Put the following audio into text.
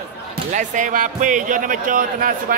លែសេវា2យកមកចូលទៅណាសុវណ្ណ។